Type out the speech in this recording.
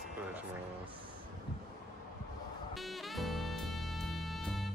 お願いします。